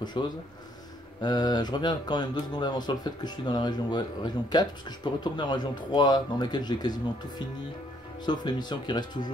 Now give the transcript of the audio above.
Chose. Je reviens quand même 2 secondes avant sur le fait que je suis dans la région 4, parce que je peux retourner en région 3, dans laquelle j'ai quasiment tout fini, sauf les missions qui restent toujours.